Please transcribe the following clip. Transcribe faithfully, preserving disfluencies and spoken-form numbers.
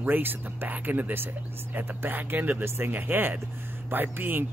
Race at the back end of this, at the back end of this thing ahead by being